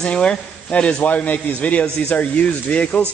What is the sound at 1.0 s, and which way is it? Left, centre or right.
A man's voice, left.